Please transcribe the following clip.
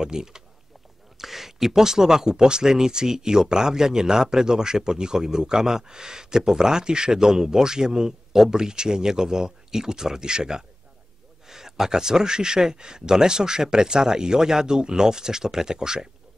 Njim. I poslovahu poslenici i opravljanje napredovaše pod njihovim rukama, te povratiše domu Božjemu obličje njegovo i utvrdiše ga. A kad svršiše, donesoše pred cara Jojadu novce što pretekoše.